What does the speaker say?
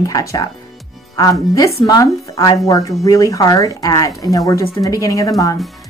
Catch up. This month, I've worked really hard at, I know we're just in the beginning of the month,